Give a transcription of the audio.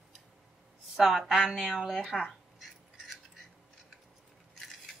สอดตามแนวเลยค่ะ